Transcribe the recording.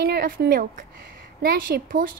Of milk. Then she pushed